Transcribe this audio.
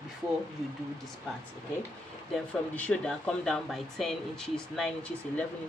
before you do this part. Okay, then from the shoulder, come down by 10 inches, 9 inches, 11.